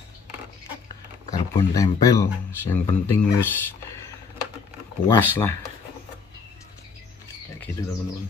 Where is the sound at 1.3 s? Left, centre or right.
Centre.